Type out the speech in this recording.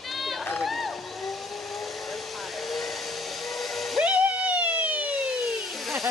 Yeah.